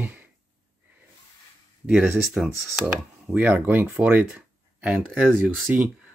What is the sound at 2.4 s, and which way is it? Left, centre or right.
Speech, centre.